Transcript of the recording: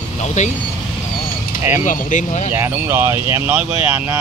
Nổi tiếng. Em qua một đêm thôi đó. Dạ đúng rồi, em nói với anh.